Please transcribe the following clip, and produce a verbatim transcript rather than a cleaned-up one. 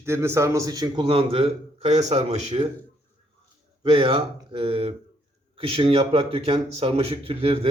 Çitlerini sarması için kullandığı kaya sarmaşığı veya e, kışın yaprak döken sarmaşık türleri de.